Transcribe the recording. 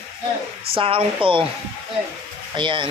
Saong to. Ayan.